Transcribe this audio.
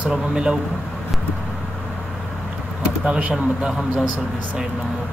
سره به ملاو کړو. دغه شان به دا هم ځان سره د سایډ نه موو.